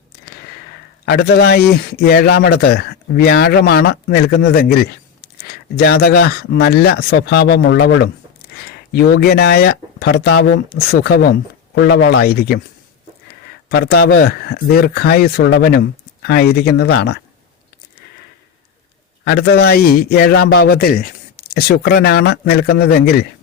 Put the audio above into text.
അടുത്തതായി ഏഴാമിടത്ത് വ്യാഴമാണ് നിൽക്കുന്നതെങ്കിൽ ജാതക നല്ല സ്വഭാവമുള്ളവളും യോഗ്യനായ ഭർത്താവും സുഖവും ഉള്ളവളായിരിക്കും. ഭർത്താവ് ദീർഘായുസുള്ളവനും ആയിരിക്കുന്നതാണ്. അടുത്തതായി ഏഴാം ഭാവത്തിൽ ശുക്രനാണ് നിൽക്കുന്നതെങ്കിൽ